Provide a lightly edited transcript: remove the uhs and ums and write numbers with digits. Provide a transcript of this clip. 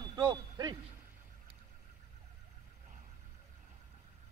2 3.